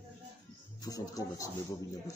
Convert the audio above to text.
Porządkowe w sumie powinno być.